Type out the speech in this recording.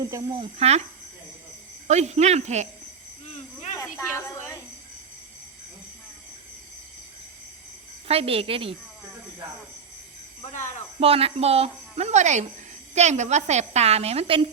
นจังโมงฮะเอ้ย งามแท้ งามสีเขียวสวย ไฟเบรกเลยนี่ บ่ได้หรอก บอนะบอมันบ่ได้แจ้งแบบว่าแสบตาไหมมันเป็น